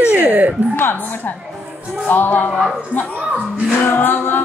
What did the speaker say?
Come on, one more time. La la la. Come on. La, la.